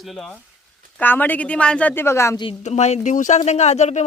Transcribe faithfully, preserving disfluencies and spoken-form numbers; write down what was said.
कामाडी किती माणसं आहेत ती बघा आमची. मै- दिवसाक त्यांना हजार रुपये.